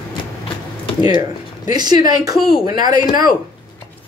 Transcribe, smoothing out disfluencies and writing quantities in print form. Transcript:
Yeah. This shit ain't cool, and now they know.